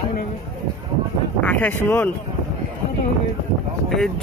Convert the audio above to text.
28 মন। এই।